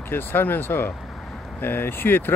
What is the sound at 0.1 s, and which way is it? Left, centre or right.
Speech, left.